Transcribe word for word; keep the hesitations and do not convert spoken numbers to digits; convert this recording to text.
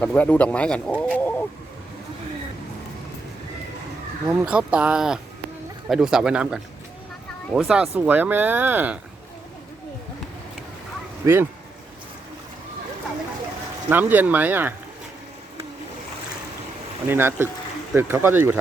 ก่อนแวะดูดอกไม้กัน โอ้ มันเข้าตา ไปดูสระว่ายน้ำกัน โอ้สระสวยอะแม่ วิน น้ำเย็นไหมอ่ะ อันนี้นะตึก ตึกเขาก็จะอยู่แถ